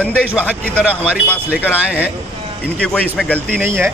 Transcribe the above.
संदेश वाहक की तरह हमारे पास लेकर आए हैं। इनकी कोई इसमें गलती नहीं है।